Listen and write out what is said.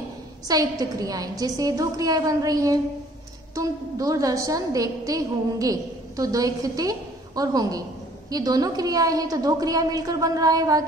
संयुक्त क्रियाएं। जैसे ये दो क्रियाएं बन रही हैं, तुम दूरदर्शन देखते होंगे, तो देखते और होंगे, ये दोनों क्रियाएं हैं, तो दो क्रियाएं मिलकर बन रहा है वाक्य।